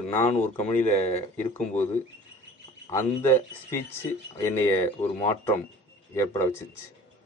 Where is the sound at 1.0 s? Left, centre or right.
Left.